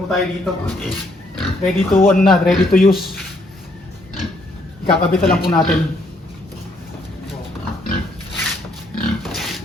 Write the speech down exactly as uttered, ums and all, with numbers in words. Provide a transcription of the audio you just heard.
Po tayo dito. Ready to ano na, ready to use. Ikakabit na lang po natin.